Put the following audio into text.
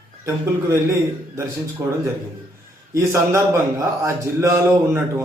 టెంపుల్కి వెళ్ళి దర్శించుకోవడం జరిగింది. ఈ సందర్భంగా ఆ జిల్లాలో ఉన్నటువంటి